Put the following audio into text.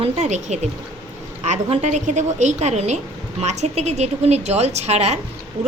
ঘন্টা রেখে দেব। আধ ঘন্টা রেখে দেবো এই কারণে, মাছের থেকে যেটুকুনি জল ছাড়ার পুরো।